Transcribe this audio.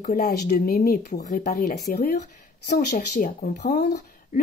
Collage de Mémé pour réparer la serrure, sans chercher à comprendre, le